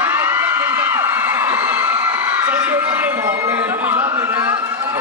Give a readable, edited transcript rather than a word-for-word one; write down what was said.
สวัสดีครับ ของเลย อีกรอบหนึ่งนะฮะ